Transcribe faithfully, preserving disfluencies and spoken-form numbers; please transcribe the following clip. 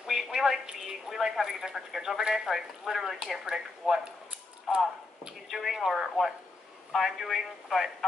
We, we like being, we like having a different schedule every day, so I literally can't predict what, um, he's doing or what I'm doing, but.